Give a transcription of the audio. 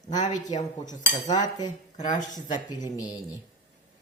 Навіть я вам хочу сказати, краще за пельмені.